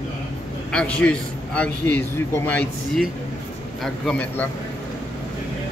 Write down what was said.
Ak Jezi, ak Jezi, kòman Ayiti ye, ak Granmèt la.